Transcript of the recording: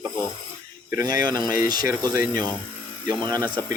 Ako. Pero ngayon, ang mai-share ko sa inyo, yung mga nasa